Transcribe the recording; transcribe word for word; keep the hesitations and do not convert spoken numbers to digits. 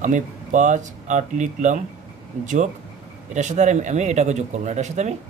আমি পাঁচ আট লিখলাম, যোগ এটার সাথে আর আমি এটাকে যোগ করবো না, এটার সাথে আমি।